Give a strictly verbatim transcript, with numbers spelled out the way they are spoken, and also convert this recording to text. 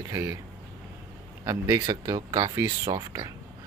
है ये, आप देख सकते हो काफ़ी सॉफ्ट है।